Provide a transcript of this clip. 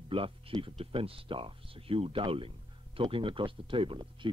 Bluff Chief of Defence Staff, Sir Hugh Dowling, talking across the table at the Chief.